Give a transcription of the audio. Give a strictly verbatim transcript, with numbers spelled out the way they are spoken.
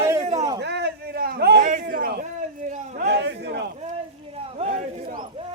Jai Sriram. Jai Sriram. Jai Sriram. Jai Sriram. Jai Sriram. Jai Sriram.